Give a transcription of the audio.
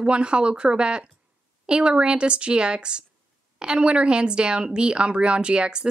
One Holo Crobat, a Lurantis GX, and winner hands down, the Umbreon GX.